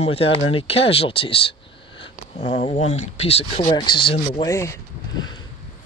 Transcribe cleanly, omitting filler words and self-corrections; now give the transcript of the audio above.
Without any casualties. One piece of coax is in the way.